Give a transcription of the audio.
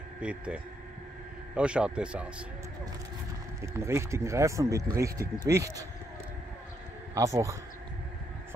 Bitte. Da schaut das aus. Mit dem richtigen Reifen, mit dem richtigen Gewicht. Einfach.